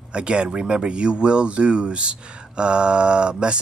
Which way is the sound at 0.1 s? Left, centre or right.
Right.